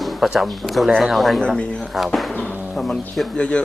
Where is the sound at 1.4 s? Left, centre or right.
Centre.